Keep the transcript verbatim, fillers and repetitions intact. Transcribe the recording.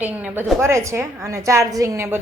ને બધું કરે છે અને ચાર્જિંગ ને બધું.